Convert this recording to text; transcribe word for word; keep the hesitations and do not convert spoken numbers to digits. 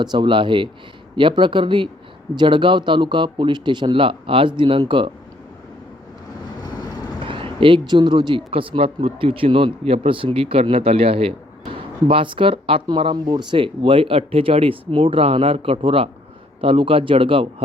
बचावला आहे. या प्रकरणी जळगाव तालुका पोलीस स्टेशनला आज दिनांक एक जून रोजी अकस्मात मृत्यूची नोंद या प्रसंगी करण्यात आली आहे. भास्कर आत्माराम बोरसे, वय अठ्ठेचाळीस, मूळ राहणार कठोरा, तालुका जळगाव.